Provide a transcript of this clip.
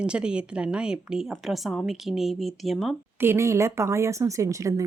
செஞ்சதை ஏற்றலைன்னா எப்படி? அப்புறம் சாமிக்கு நெய்வேத்தியமாக திணையில் பாயாசம் செஞ்சுருந்தேன்.